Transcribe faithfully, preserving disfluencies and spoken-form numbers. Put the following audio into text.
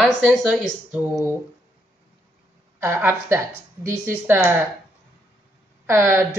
One sensor is to uh, abstract. This is the uh,